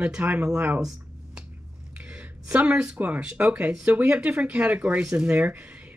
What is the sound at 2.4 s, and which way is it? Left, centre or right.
Speech, centre.